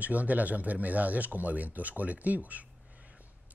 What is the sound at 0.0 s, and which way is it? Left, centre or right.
A man's voice, right.